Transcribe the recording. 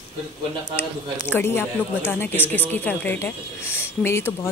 कढ़ी आप लोग बताना किस किस की फेवरेट है, मेरी तो बहुत।